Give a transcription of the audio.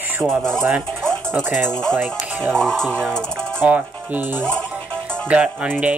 Sure about that. Okay, look like he's out. Oh, he got Unday.